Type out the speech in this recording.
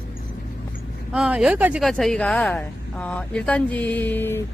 여기까지가 저희가 1단지.